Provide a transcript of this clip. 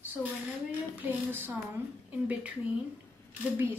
So whenever you're playing a song in between the beats.